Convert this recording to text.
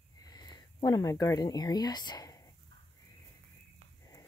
One of my garden areas.